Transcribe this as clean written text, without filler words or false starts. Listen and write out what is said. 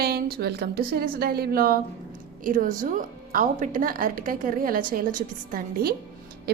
Friends, welcome to series daily vlog. ఈరోజు ఆవు పెట్టిన అరటికాయ కర్రీ ఎలా చేయాలో చూపిస్తాండి.